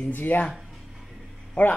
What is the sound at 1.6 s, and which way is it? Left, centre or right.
Speech, left.